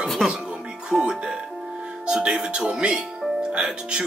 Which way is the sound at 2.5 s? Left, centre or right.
Centre.